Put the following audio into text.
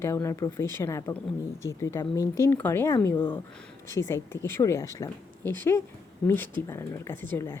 এটা ওনার প্রফেশন এবং উনি যেহেতু এটা মেনটেন করে, আমিও সেই সাইড থেকে সরে আসলাম। এসে মিষ্টি বানানোর কাছে চলে আসলাম।